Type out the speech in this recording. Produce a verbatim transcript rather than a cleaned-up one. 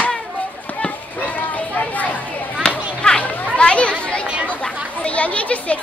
Hi, my name is Shirley Campbell Black. At the young age of six,